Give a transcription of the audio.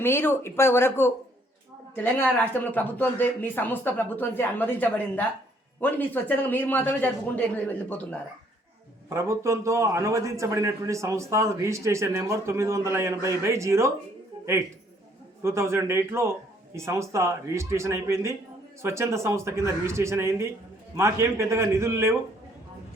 మీరు ఇప్పటి వరకు తెలంగాణ రాష్ట్రంలో ప్రభుత్వంతో మీ సంస్థ ప్రభుత్వంతో అనుమతించబడిందా? ఓన్లీ మీ స్వచ్ఛందంగా మీరు మాత్రమే జరుపుకుంటే వెళ్ళిపోతున్నారా? ప్రభుత్వంతో అనువదించబడినటువంటి సంస్థ రిజిస్ట్రేషన్ నెంబర్ 980/08, 2008లో ఈ సంస్థ రిజిస్ట్రేషన్ అయిపోయింది. స్వచ్ఛంద సంస్థ కింద రిజిస్ట్రేషన్ అయింది. మాకేం పెద్దగా నిధులు లేవు.